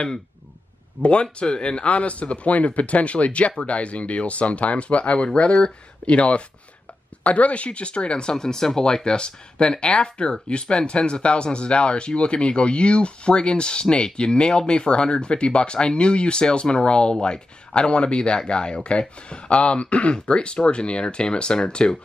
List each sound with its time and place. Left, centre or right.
1.2 s speech: left